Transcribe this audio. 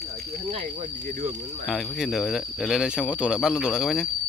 Ngay qua đường mà. À, có khi nở đấy. Để lên đây xem có tổ lại bắt luôn tổ lại các bác nhé.